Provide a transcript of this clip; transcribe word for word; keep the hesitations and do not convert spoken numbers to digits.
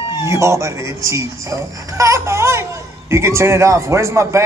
Llore, chico. You can turn it off. Where's my bag?